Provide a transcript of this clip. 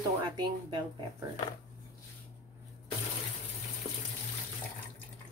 Itong ating bell pepper.